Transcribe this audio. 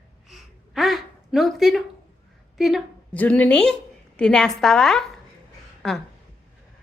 నువ్వు తిను తిను. జున్నుని తినేస్తావా?